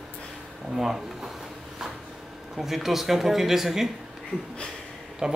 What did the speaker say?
Vamos lá. O Vitor, você quer um pouquinho desse aqui? Tá bom.